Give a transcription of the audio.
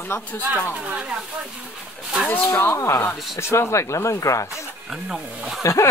Not too strong. Is it strong? Ah, it smells like lemongrass. No.